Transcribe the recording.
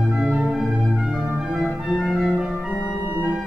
(no speech)